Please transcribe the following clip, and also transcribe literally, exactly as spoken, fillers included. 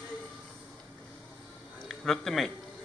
Look to me.